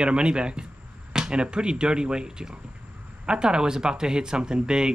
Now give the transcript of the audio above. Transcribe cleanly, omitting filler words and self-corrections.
Get our money back in a pretty dirty way too. I thought I was about to hit something big.